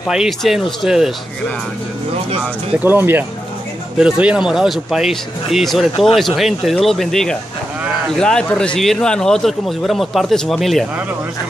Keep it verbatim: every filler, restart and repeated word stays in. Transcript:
País tienen ustedes? De Colombia. Pero estoy enamorado de su país y sobre todo de su gente. Dios los bendiga. Y gracias por recibirnos a nosotros como si fuéramos parte de su familia.